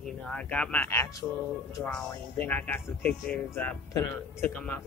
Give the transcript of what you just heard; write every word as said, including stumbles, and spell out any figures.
You know, I got my actual drawing. Then I got some pictures. I put on, took them off.